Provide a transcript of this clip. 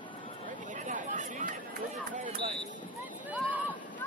Right, like that. You see? Those are tired legs.